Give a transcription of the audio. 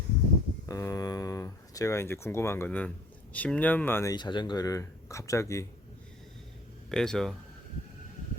제가 이제 궁금한 거는 10년 만에 이 자전거를 갑자기 빼서.